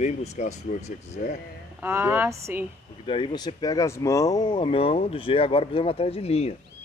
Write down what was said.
Vem buscar as flores que você quiser. Ah, sim. Porque daí você pega as mãos, a mão do jeito, agora precisamos atrás de linha.